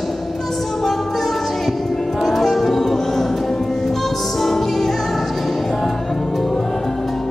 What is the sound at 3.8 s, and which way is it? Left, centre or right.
Music, centre.